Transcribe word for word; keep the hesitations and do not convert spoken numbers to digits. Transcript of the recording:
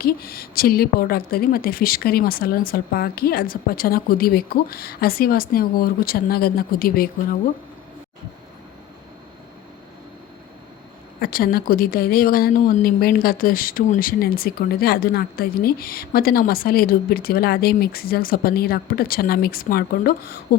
Chilli powder ಹಾಕ್ತಾಯಿದ್ದೀನಿ ಮತ್ತು fish curry ಮಸಾಲನ ಸ್ವಲ್ಪ ಹಾಕಿ ಅದು ಸ್ವಲ್ಪ ಚೆನ್ನಾಗಿ ಕುದಿಬೇಕು. ಹಸಿ ವಾಸನೆ ಹೋಗೋವರೆಗೂ ಚೆನ್ನಾಗಿ ಅದನ್ನ ಕುದಿಬೇಕು ನಾವು. ಅದು ಚೆನ್ನಾಗಿ ಕುದೀತಾ ಇದೆ. ಇವಾಗ ನಾನು ಒಂದು ನಿಂಬೆಹಣ್ಣು ಗಾತ್ರದಷ್ಟು ಹುಣಸೆ ನೆನೆಸಿಕೊಂಡಿದ್ದೆ, ಅದನ್ನು ಹಾಕ್ತಾಯಿದ್ದೀನಿ. ಮತ್ತು ನಾವು ಮಸಾಲೆ ರುಬ್ಬಿರ್ತೀವಲ್ಲ, ಅದೇ ಮಿಕ್ಸಿ ಜಾರ್ಗೆ ಸ್ವಲ್ಪ ನೀರು ಹಾಕ್ಬಿಟ್ಟು ಚೆನ್ನಾಗಿ ಮಿಕ್ಸ್ ಮಾಡಿಕೊಂಡು.